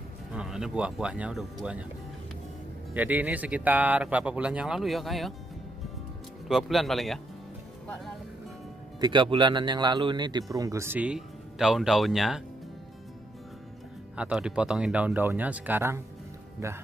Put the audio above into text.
Nah, ini buah-buahnya udah buahnya. Jadi ini sekitar berapa bulan yang lalu ya, Kak ya? 2 bulan paling ya? 3 bulanan yang lalu ini diperunggesi daun-daunnya atau dipotongin daun-daunnya. Sekarang udah.